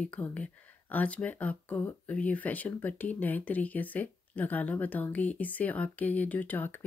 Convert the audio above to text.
ठीक होंगे। आज मैं आपको ये फैशन पट्टी नए तरीके से लगाना बताऊंगी। इससे आपके ये जो चाक।